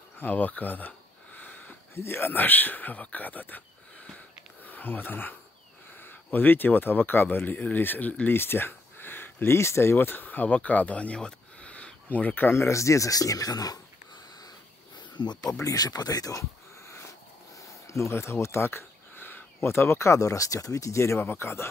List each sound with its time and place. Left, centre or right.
0.2 s a sound: left
2.0 s speech: left
4.6 s speech: left
8.4 s speech: left
15.1 s speech: left
15.6 s speech: left
17.6 s speech: left